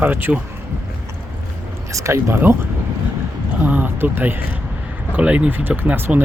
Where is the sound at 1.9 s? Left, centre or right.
Right.